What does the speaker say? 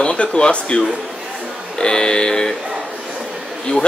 I wanted to ask you, you